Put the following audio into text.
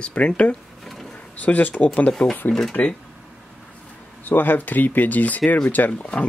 Printer. So just open the top feeder tray. So I have three pages here which I'm